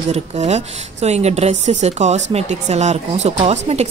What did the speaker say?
இருக்குது. ஸோ இங்கே dresses, cosmetics எல்லாம் இருக்கும். So cosmetics.